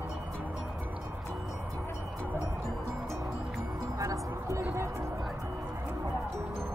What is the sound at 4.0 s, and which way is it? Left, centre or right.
Music, right.